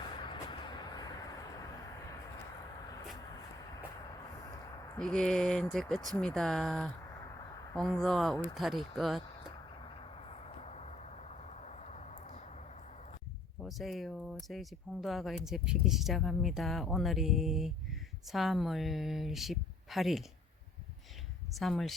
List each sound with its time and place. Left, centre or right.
0.2 s vehicle: centre
4.9 s speech: centre
9.8 s a sound: left
13.6 s speech: centre
21.5 s speech: centre